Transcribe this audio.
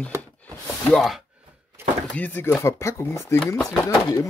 Ja, riesiger Verpackungsdingens wieder, wie immer.